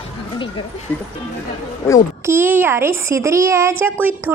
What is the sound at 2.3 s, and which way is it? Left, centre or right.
Speech, centre.